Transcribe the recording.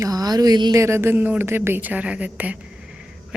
ಯಾರೂ ಇಲ್ಲದೆ ಇರೋದನ್ನು ನೋಡಿದ್ರೆ ಬೇಜಾರಾಗತ್ತೆ.